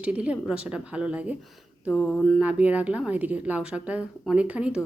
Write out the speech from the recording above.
দিলে রসাটা ভালো লাগে। তো নাবিয়ে রাখলাম। আর এদিকে লাউ শাকটা অনেকখানি তো।